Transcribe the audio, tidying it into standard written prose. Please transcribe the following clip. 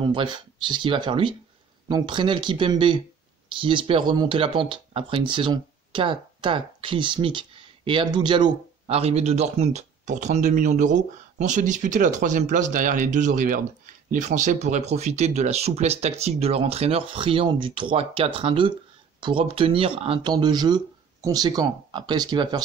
Bon bref, c'est ce qu'il va faire lui. Donc Presnel Kimpembe, qui espère remonter la pente après une saison cataclysmique, et Abdou Diallo, arrivé de Dortmund pour 32 millions d'euros, vont se disputer la troisième place derrière les deux Auriverdes. Les Français pourraient profiter de la souplesse tactique de leur entraîneur friand du 3-4-1-2 pour obtenir un temps de jeu conséquent. Après, est-ce qu'il va faire